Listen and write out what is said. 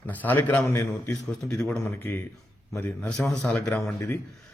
నా శాలిగ్రామం నేను తీసుకొస్తుంటే ఇది కూడా మనకి మరి నరసింహ శాలగ్రామం అండి ఇది.